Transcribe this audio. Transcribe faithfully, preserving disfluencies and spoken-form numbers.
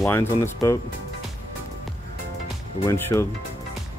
Lines on this boat. The windshield.